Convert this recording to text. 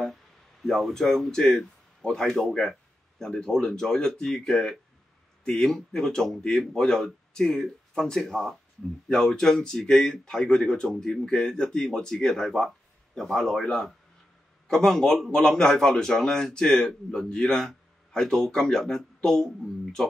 又將即係我睇到嘅人哋討論咗一啲嘅點，一個重點，我又即係分析下，又將自己睇佢哋嘅重點嘅一啲我自己嘅睇法又擺落去啦。咁啊，我諗咧喺法律上咧，即係《論語》咧喺到今日咧都唔作。